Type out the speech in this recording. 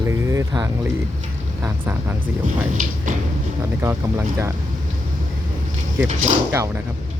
หรือทางหลีกทาง3ทาง4ออกไป ตอนนี้ก็กำลังจะ เก็บรางเก่านะครับ